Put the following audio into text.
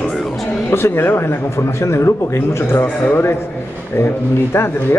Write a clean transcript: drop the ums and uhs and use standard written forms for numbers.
De dos. Vos señalabas en la conformación del grupo que hay muchos trabajadores militantes.